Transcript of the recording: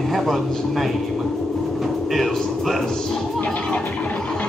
Heaven's name is this?